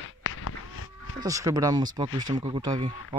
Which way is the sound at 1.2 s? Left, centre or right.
Centre.